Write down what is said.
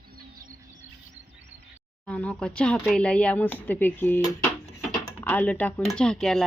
आणि हो का चहा प्यायला या मस्तपैकी. आलं टाकून चहा केला.